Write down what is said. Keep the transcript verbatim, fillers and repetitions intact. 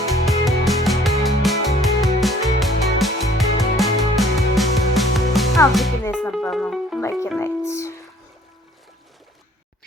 А, вже кінець, напевно. На кінець.